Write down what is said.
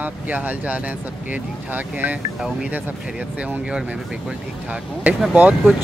आप क्या हाल चाल हैं सबके? ठीक ठाक हैं? उम्मीद है सब खैरियत से होंगे और मैं भी बिल्कुल ठीक ठाक हूँ। लाइफ में बहुत कुछ।